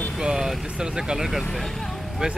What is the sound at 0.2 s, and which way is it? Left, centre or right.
Speech, centre.